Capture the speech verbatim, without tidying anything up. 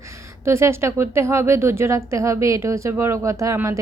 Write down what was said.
তো চেষ্টা করতে হবে, ধৈর্য রাখতে হবে, এটা হচ্ছে বড় কথা আমাদের।